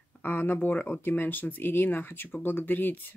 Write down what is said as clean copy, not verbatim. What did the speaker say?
Наборы от Dimensions. Ирина, хочу поблагодарить.